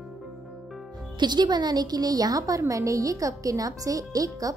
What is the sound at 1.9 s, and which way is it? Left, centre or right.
Speech, right.